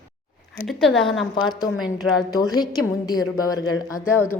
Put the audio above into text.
அடுத்ததாக நாம் பார்த்தோம் என்றால் தொழுகைக்கு முந்தி வருபவர்கள், அதாவது.